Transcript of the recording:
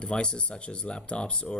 Devices such as laptops or